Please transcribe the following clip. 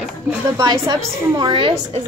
The biceps femoris is